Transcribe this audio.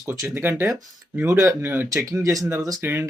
ఎందుకంటే చెకింగ్ చేసిన తర్వాత స్క్రీనింగ్.